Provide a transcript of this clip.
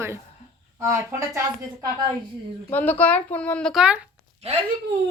আর ফোনটা চার্জ গেছে কাকা ওই বন্ধ কর, ফোন বন্ধ কর। এই দীপু।